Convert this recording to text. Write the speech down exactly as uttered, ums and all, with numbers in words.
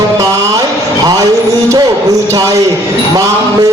หมายให้มีโชคมีชัยมั่งมี